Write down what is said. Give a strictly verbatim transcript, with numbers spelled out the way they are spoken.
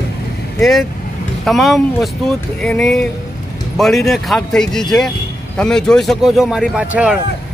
એ તમામ વસ્તુ એની બળીને ખાખ થઈ ગઈ છે. તમે જોઈ શકો છો મારી પાછળ.